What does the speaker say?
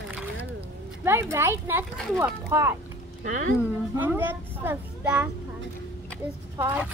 Right next to a park. And that's the splash pad. This park.